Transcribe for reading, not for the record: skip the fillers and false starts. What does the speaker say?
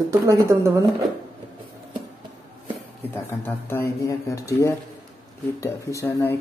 Tutup lagi teman-teman. Kita akan tata ini agar dia tidak bisa naik.